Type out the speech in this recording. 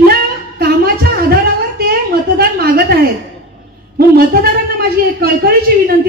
आपल्या कामाच्या आधारावर ते मतदान मागत आहेत. मग मतदारांना माझी एक कळकळीची विनंती.